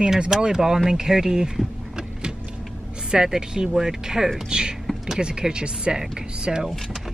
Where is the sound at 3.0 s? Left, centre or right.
Centre.